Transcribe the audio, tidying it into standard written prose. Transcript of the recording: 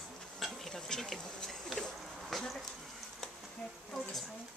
Ate all the chicken. Okay.